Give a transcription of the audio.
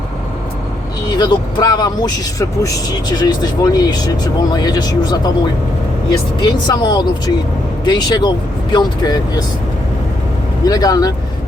I według prawa musisz przepuścić, jeżeli jesteś wolniejszy, czy wolno jedziesz i już za tobą jest 5 samochodów, czyli gęsiego w piątkę jest nielegalne.